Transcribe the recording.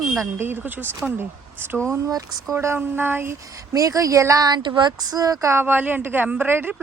ఉందండి. ఇదిగో చూసుకోండి, స్టోన్ వర్క్స్ కూడా ఉన్నాయి. మీకు ఎలాంటి వర్క్స్ కావాలి అంటే ఎంబ్రాయిడరీ.